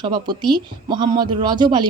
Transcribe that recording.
সভাপতি মোহাম্মদ রজব আলী।